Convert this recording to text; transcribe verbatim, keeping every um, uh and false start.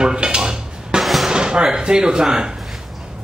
Work just fine. All right, potato time.